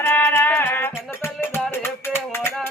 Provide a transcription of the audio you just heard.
కన్న తల్లి దారి చెప్పే.